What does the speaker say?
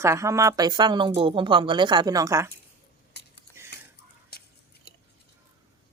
ค่ะเฮามาไปฟังน้องโบพร้อมๆกันเลยค่ะพี่น้องค่ะ